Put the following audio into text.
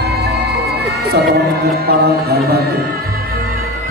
Satuan para Galbatu.